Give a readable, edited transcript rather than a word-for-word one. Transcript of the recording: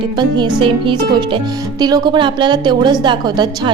पण ही सेम हीच गोष्ट आहे. ती लोकं पण आपल्याला तेवढंच दाखवतात छान.